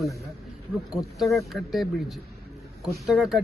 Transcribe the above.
ఇప్పుడు కొత్తగా కట్టే బ్రిడ్జ్, కొత్తగా.